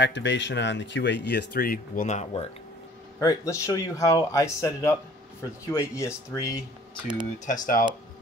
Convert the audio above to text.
Activation on the Q8 ES3 will not work. All right, let's show you how I set it up for the Q8 ES3 to test out.